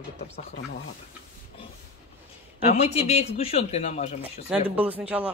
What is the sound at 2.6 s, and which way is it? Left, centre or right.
Speech, left.